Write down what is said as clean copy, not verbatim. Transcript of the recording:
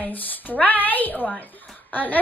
Straight. All right.